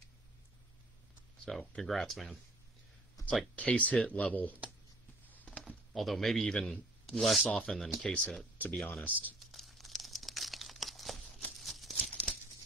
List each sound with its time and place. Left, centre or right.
1.8 s a man's voice: centre
3.5 s speech: centre
5.3 s a sound: left
5.9 s a man's voice: centre
8.7 s a man's voice: centre
9.5 s crumpling: centre
11.5 s a sound: centre
12.0 s tearing: centre